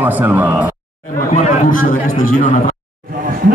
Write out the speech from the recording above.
La Selva. La quarta cursa d'aquesta Girona.